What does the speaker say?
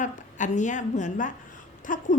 อันเนี้ยเหมือนว่าถ้าคุณ